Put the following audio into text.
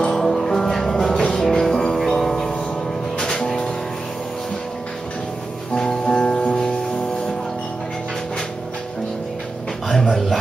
I'm a